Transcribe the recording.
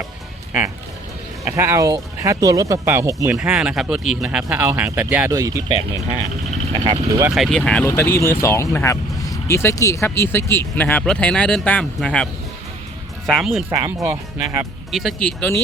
ถ้าตัวรถเปล่าๆ65,000นะครับตัวทีนะครับ ถ้าเอาหางตัดหญ้าด้วยอยู่ที่85,000นะครับ หรือว่าใครที่หาโรตารี่มือสองนะครับอิสกิครับอิสกินะครับรถไถนาเดินตามนะครับ33,000พอนะครับอิสกิตัวนี้